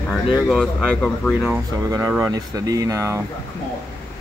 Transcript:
Alright, there goes ICOM free now. So we're gonna run Histidine now.